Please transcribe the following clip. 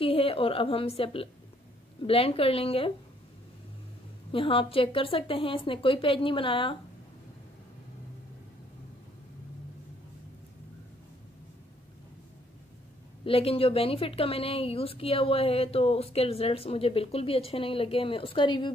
है और अब हम इसे ब्लेंड कर लेंगे। यहाँ आप चेक कर सकते हैं इसने कोई पैच नहीं बनाया। लेकिन जो बेनिफिट का मैंने यूज़ किया हुआ है तो उसके रिजल्ट्स मुझे बिल्कुल भी अच्छे नहीं लगे। मैं उसका रिव्यू।